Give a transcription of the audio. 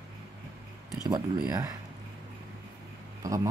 Kita coba dulu ya. Apakah mau?